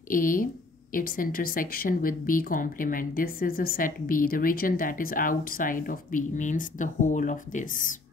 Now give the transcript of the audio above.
A, its intersection with B complement. This is a set B. The region that is outside of B means the whole of this.